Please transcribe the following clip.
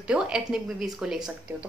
हो, एथनिक में भी इसको ले सकते हो। तो।